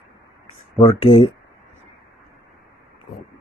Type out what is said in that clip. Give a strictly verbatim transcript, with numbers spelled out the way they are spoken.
Porque.